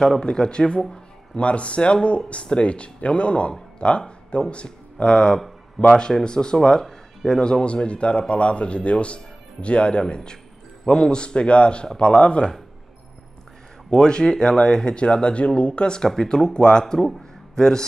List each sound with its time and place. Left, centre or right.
0.2 s speech: left
13.8 s speech: centre
16.0 s speech: centre